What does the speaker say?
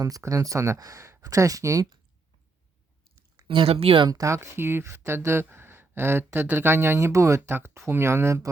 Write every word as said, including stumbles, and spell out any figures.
Skręcone. Wcześniej nie robiłem tak i wtedy e, te drgania nie były tak tłumione, bo